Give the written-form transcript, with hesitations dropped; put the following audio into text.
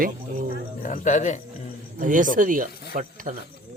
అంతా అదే. అది వేస్తుంది ఇక పట్టన.